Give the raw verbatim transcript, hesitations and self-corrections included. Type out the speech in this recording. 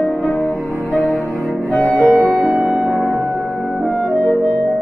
(no speech)